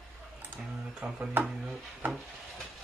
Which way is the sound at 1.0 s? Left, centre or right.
Right.